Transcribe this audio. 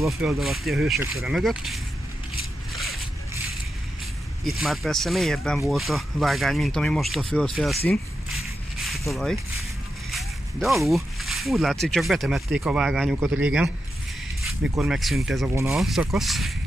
A föld alatti a Hősök tere mögött. Itt már persze mélyebben volt a vágány, mint ami most a földfelszín, a talaj. De alul úgy látszik, csak betemették a vágányokat régen, mikor megszűnt ez a vonal szakasz.